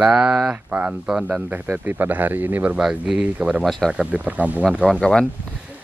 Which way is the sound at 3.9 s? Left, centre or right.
Centre.